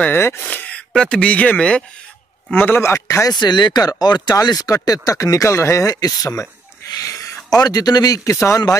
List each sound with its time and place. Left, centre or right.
0.1 s a man's voice: left
0.5 s a sound: left
0.9 s speech: centre
2.5 s a man's voice: left
2.8 s speech: left
4.4 s speech: left
6.9 s a sound: left
7.4 s speech: left